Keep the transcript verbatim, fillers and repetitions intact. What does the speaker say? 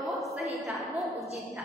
वो सही था, वो उचित था।